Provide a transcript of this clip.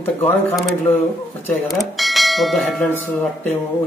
ఇంత ఘోరం కామెంట్లు వచ్చాయి కదా, చూద్దాం హెడ్లైన్స్ అట్టేమో.